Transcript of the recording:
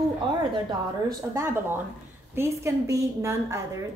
Who are the daughters of Babylon? These can be none other.